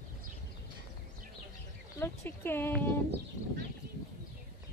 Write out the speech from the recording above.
Hello, chicken.